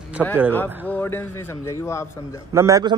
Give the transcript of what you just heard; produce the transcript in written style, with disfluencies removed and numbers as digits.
सब तेरा रोल है। आप वो ऑडियंस नहीं समझेगी, वो आप समझाओ। ना मैं।